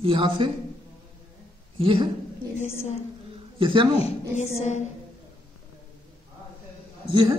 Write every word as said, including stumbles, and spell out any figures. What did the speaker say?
यहाँ से ये है, Yes sir. Yes या no? Yes sir. ये है।